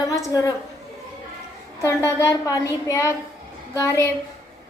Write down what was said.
गरमच गरम. थंडगार पाणी प्या, गारे.